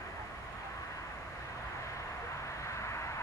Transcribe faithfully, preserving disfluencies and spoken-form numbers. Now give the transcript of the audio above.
(no speech)